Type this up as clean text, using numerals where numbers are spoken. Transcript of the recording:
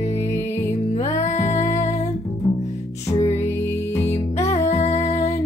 Dreaming, dreaming.